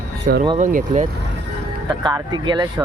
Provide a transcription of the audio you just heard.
शर्मा पण घेतल्यात. तर कार्तिक गेला.